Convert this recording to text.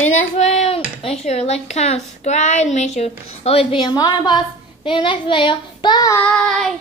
In the next video, make sure you like, comment, subscribe. Make sure you always be a Mario Boss. See you in the next video. Bye!